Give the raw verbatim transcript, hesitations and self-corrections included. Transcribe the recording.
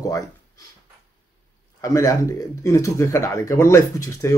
Go-ay. Inay Turkiga ka dhacday gabadh live ku jirtay.